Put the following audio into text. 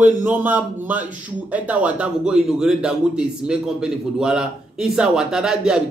Wey normal man shoe enter water for go inaugurate Dangote cement company for Douala inside water. That day I be.